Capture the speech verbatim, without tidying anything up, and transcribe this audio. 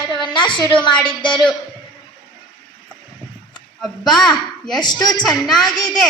ಶುರು ಮಾಡಿದ್ದರು. ಅಬ್ಬಾ, ಎಷ್ಟು ಚೆನ್ನಾಗಿದೆ.